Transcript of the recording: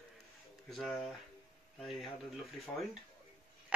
Because they had a lovely find.